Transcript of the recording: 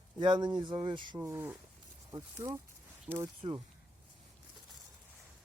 Я на ній залишу оцю і оцю.